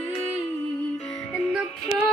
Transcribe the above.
And I